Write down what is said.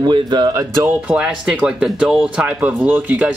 With a dull plastic, like the dull type of look. You guys